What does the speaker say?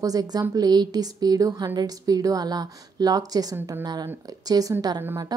Suppose example 80 speed, 100 speed అలా lock చేసుంటారనమాట.